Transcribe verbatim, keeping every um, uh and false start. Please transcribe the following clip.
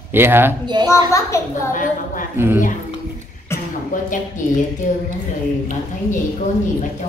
Vậy hả? Dễ ngon quá tuyệt vời luôn. Ừ. Ăn, ăn không có chất gì hết trơn á, rồi bà thấy gì có gì bà cho.